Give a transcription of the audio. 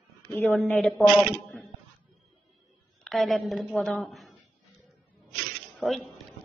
இது ஒன்று எடுப்போம். கையில் இருந்தது போதும். போய்.